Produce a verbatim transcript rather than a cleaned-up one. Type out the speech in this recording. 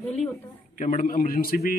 Daily होता है। क्या मैडम इमरजेंसी भी?